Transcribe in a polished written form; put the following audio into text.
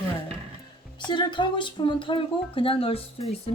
좋아요. 씨를 털고 싶으면 털고 그냥 넣을 수도 있으면.